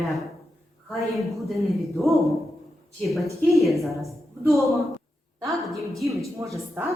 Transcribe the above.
Хай їм буде невідомо, чи батьки є зараз вдома. Так Дім Дімич може стати.